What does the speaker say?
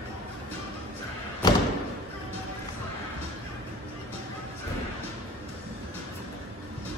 (no speech)